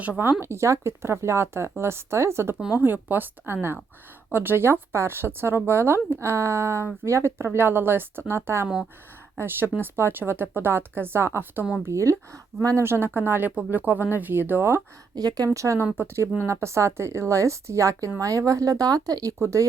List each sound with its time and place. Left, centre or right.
0.2 s speech: right
2.7 s speech: right
9.8 s speech: right
11.9 s a woman's voice: right
12.8 s speech: right
15.1 s speech: right
15.5 s a woman's voice: right
19.4 s a woman's voice: right